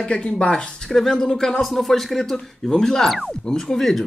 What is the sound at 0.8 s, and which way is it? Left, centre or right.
Speech, centre.